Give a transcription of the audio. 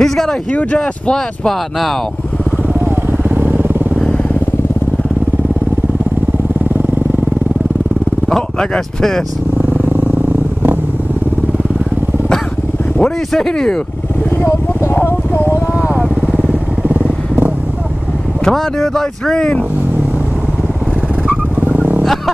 He's got a huge ass flat spot now. Oh, that guy's pissed. What did he say to you? He goes, what the hell's going on? Come on, dude, light's green.